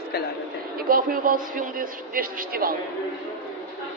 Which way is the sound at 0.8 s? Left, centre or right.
Right.